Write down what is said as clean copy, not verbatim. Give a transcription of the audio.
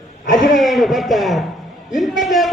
அர்ஜுனன் பார்த்தார். இந்த.